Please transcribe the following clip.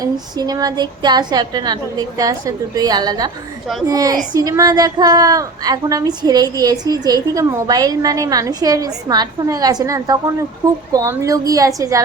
Cinema দেখতে আসা, একটা নাটক দেখতে আসা দুটোই আলাদা। সিনেমা দেখা এখন আমি ছেড়েই দিয়েছি। যেই থেকে মোবাইল মানে মানুষের স্মার্টফোন হয়ে গেছে না, তখন খুব কম লোকই আছে যারা।